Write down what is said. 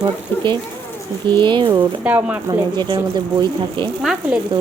ঘর থেকে গিয়ে ওর মানে যেটার মধ্যে বই থাকে, তো।